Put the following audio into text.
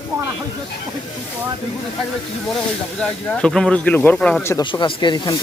শুকনো মরিচগুলো গড় করা হচ্ছে দর্শক আজকের এখানকার।